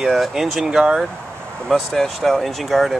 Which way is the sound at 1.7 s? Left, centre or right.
Centre.